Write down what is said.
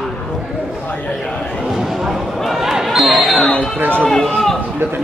Amb el 3-2.